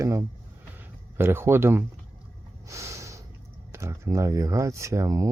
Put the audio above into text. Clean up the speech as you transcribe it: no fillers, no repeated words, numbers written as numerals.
Чином. Переходимо. Так, навігація,